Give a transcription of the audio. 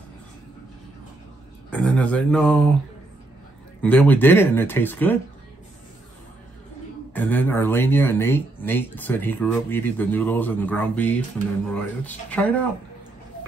And then I was like, no. And then we did it, and it tastes good. And then Arlenia and Nate said he grew up eating the noodles and the ground beef. And then we're like, let's try it out.